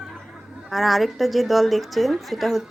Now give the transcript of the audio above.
আর আরেকটা যে দল দেখছেন সেটা হচ্ছে।